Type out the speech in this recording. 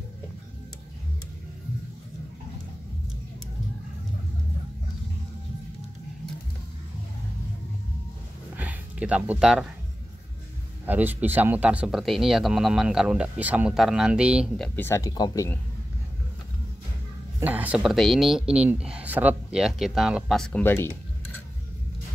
Kita putar, harus bisa mutar seperti ini ya teman-teman. Kalau tidak bisa mutar nanti tidak bisa dikopling. Nah seperti ini seret ya, kita lepas kembali.